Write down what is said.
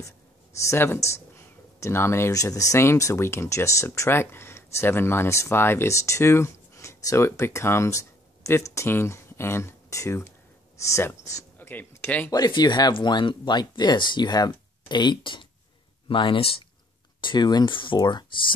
7/5. Denominators are the same, so we can just subtract. 7 minus 5 is 2, so it becomes 15 and 2/7. Okay. What if you have one like this? You have 8 minus 2 and 4/7.